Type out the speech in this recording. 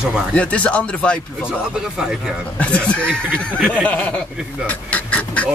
Van maken. Ja, het is een andere vibe Het is een andere vibe, ja. Ja, zeker. Nou.